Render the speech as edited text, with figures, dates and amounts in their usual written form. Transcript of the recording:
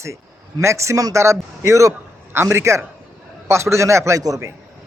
Maximum তারা Europe, আমেরিকার পাসপোর্টের জন্য অ্যাপ্লাই করবে।